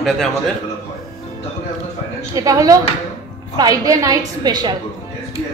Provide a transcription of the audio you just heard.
এটাতে আমাদের এটা হলো Friday night special.